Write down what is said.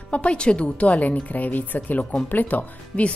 Ma poi ceduto a Lenny Kravitz, che lo completò, visto.